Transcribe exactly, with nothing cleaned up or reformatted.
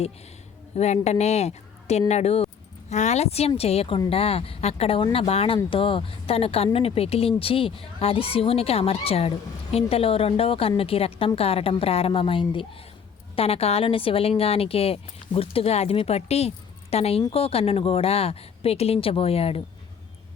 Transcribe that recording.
వెంటనే తిన్నడు ఆలస్యం చేయకుండా అక్కడ ఉన్న బాణంతో తన కన్నుని పెకిలించి అది శివునికి అమర్చాడు. ఇంతలో రెండవ కన్నుకి రక్తం కారటం ప్రారంభమైంది. తన కాలుని శివలింగానికే గుర్తుగా అదిమిపట్టి తన ఇంకో కన్నును కూడా పెకిలించబోయాడు.